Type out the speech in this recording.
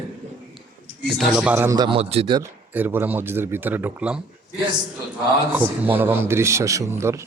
এটা হলো বারান্দা মসজিদের। এরপরে মসজিদের ভিতরে ঢুকলাম। খুব মনোরম দৃশ্য, সুন্দর।